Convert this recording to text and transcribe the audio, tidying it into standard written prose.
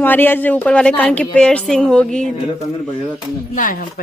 हमारी आज ऊपर वाले कान की पियर्सिंग होगी। नहीं।